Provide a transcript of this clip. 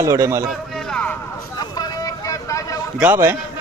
Load आहे मला गाब आहे.